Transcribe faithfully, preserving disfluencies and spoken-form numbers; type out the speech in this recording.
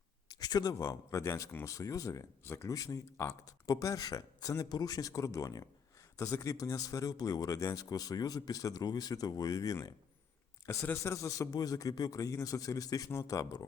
Що давав Радянському Союзові заключний акт? По-перше, це непорушність кордонів та закріплення сфери впливу Радянського Союзу після Другої світової війни. С Р С Р за собою закріпив країни соціалістичного табору.